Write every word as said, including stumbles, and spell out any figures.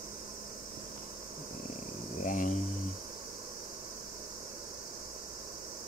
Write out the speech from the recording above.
One.